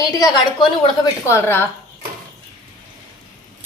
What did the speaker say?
నీట్గా కడుక్కొని ఉడకబెట్టుకోవాలిరా.